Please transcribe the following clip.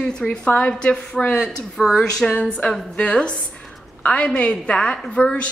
3, 5 different versions of this. I made that version.